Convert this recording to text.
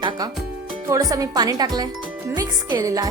टाका. थोडंसं मी पाणी टाकलंय, मिक्स केलेलं आहे.